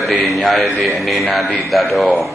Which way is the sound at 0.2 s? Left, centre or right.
Centre.